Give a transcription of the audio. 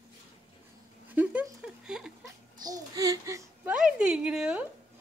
बाहर देख रहे हो?